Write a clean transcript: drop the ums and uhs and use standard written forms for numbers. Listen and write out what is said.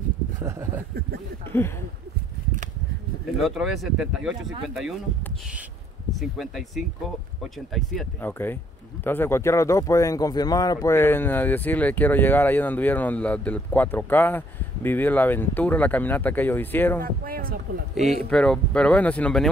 El otro es 7851 5587. Ok. Entonces cualquiera de los dos pueden confirmar, pueden decirle quiero llegar ahí donde anduvieron las del 4K, vivir la aventura, la caminata que ellos hicieron. Pero bueno, si nos venimos